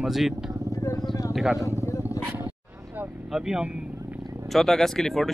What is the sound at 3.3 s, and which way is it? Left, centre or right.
Speech, centre.